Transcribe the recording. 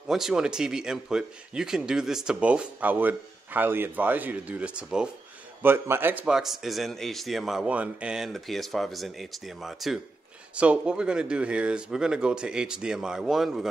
Once you want a TV input, you can do this to both. I would highly advise you to do this to both. But my Xbox is in HDMI 1 and the PS5 is in HDMI 2. So what we're going to do here is we're going to go to HDMI 1. We're